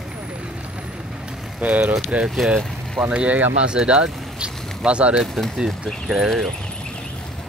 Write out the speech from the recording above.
Pero creo que cuando llega más edad vas a arrepentirte, creo yo.